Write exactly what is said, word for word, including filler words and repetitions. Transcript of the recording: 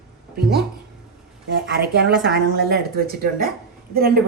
പിന്നെ ഏ, അരയ്ക്കാനുള്ള സാധനങ്ങളെല്ലാം എടുത്തു വെച്ചിട്ടുണ്ട്. ഇത് രണ്ട്.